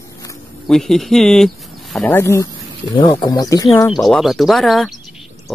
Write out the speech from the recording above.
Wihihi, ada lagi. Ini lokomotifnya bawa batu bara.